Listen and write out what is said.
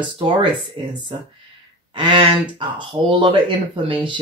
Taurus is. And a whole lot of information.